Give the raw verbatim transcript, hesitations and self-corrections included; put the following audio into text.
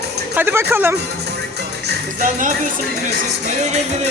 Hadi bakalım. Kızlar, ne yapıyorsunuz yine siz? Nereye geldiniz?